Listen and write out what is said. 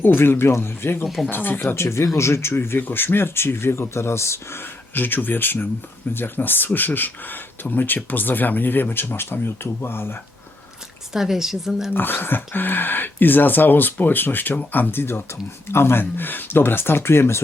Uwielbiony w jego pontyfikacie, w jego życiu i w jego śmierci, i w jego teraz życiu wiecznym. Więc jak nas słyszysz, to my cię pozdrawiamy. Nie wiemy, czy masz tam YouTube, ale... Stawiaj się za nami wszystkimi. I za całą społecznością Antidotum. Amen. Dobra, startujemy.